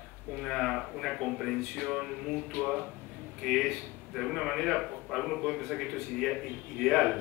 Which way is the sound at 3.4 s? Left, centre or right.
Centre.